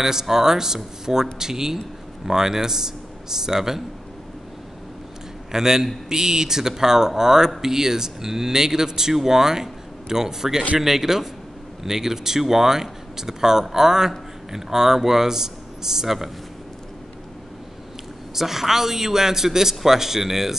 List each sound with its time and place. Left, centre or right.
0.0 s speech: centre
5.5 s a man's voice: centre
18.3 s speech: centre